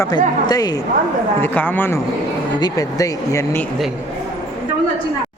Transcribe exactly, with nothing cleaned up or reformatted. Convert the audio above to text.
పెద్ద ఇది కామను, ఇది పెద్ద ఇవన్నీ.